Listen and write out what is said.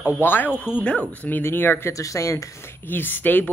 A while? Who knows? I mean, the New York Jets are saying he's stable.